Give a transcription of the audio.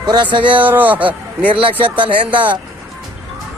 ಪುರಸಭೆಯವರು ನಿರ್ಲಕ್ಷ್ಯ ತಲೆಯಿಂದ.